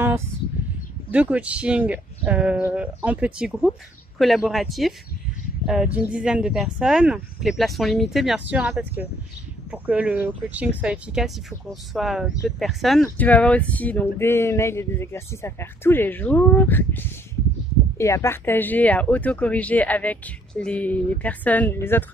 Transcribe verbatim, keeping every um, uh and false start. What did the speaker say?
De coaching euh, en petits groupes collaboratifs euh, d'une dizaine de personnes. Les places sont limitées bien sûr, hein, parce que pour que le coaching soit efficace, il faut qu'on soit peu de personnes. Tu vas avoir aussi donc des mails et des exercices à faire tous les jours et à partager, à auto-corriger avec les personnes, les autres.